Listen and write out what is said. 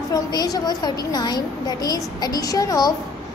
From page number 39, that is addition of